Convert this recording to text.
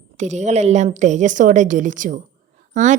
തിരികളെല്ലാം തേജസ്സോടെ ജ്വലിച്ചു. ആ.